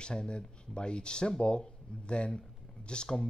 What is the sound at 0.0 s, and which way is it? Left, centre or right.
Speech, left.